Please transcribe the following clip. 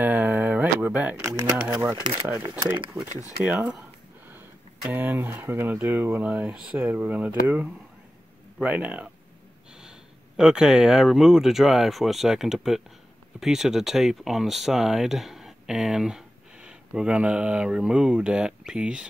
Alright, we're back. We now have our two-sided tape, which is here. And we're going to do what I said we're going to do right now. Okay, I removed the drive for a second to put a piece of the tape on the side, and we're going to remove that piece.